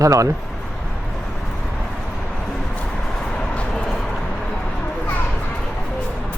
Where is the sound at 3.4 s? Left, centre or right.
Centre.